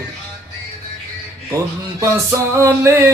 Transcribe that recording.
কোন পাষাণে।